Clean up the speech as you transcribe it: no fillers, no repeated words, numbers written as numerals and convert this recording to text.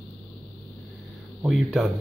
What you've done.